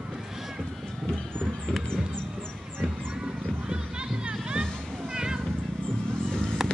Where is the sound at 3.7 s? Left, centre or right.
Right.